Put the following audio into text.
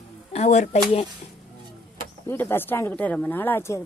ஒரு பையன். வீடு பஸ் ஸ்டாண்டுக்கிட்ட ரொம்ப நாள் ஆச்சு.